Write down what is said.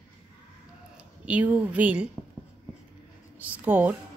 You will score.